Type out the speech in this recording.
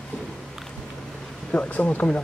I feel like someone's coming down.